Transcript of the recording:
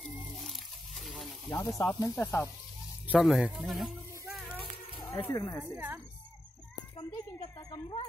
यहाँ पे सांप मिलता है? सांप? सांप नहीं। नहीं है? ऐसे रखना, ऐसे।